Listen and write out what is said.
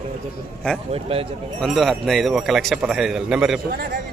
1.15, 1,15,000. Number రేపు.